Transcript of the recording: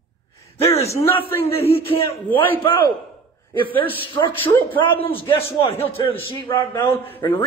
There is nothing that he can't wipe out. If there's structural problems, guess what? He'll tear the sheetrock down and